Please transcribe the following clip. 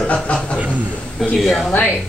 Keep here all night.